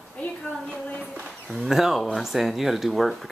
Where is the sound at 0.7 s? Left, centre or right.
Centre.